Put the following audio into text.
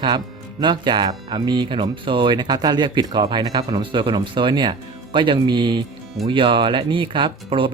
ครับ นอกจากมีขนมโซยนะครับ ถ้าเรียกผิดขออภัยนะครับ ขนมโซยขนมโซยเนี่ยก็ยังมีหมูยอและนี่ครับโปร